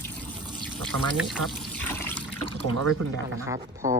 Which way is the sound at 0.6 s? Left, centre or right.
Centre.